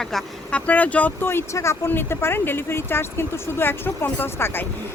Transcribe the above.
টাকা। আপনারা যত ইচ্ছা কাপড় নিতে পারেন, ডেলিভারি চার্জ কিন্তু শুধু 150 টাকায়।